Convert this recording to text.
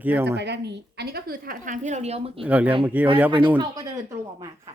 กี้เรามา จะไปด้านนี้ อันนี้ก็คือทางที่เราเลี้ยวเมื่อกี้ เราเลี้ยวเมื่อกี้เราเลี้ยวไปนู่น ถ้าไม่เข้าก็เดินตรงออกมาค่ะ